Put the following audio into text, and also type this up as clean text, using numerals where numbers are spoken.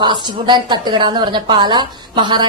Fast food and തട്ടുകട എന്ന് പറഞ്ഞ പാല മഹാറാണി.